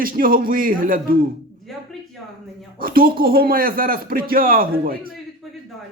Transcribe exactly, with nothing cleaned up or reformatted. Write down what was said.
Зовнішнього вигляду. Для притягнення Хто кого має зараз до притягувати? адміністративної відповідальності.